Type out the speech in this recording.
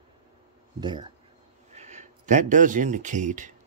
There. That does indicate